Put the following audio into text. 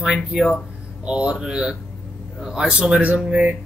Define किया और isomerism में।